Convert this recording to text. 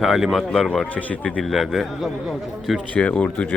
Talimatlar var çeşitli dillerde. Türkçe, Urduca.